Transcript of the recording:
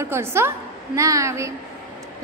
કરશો ના આવે.